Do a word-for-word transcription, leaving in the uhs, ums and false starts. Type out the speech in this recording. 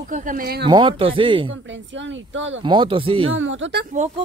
Que me den amor, Moto, sí. Comprensión y todo. Moto, sí. No, moto tampoco.